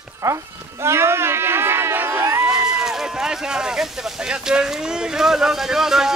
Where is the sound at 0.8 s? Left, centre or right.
Right.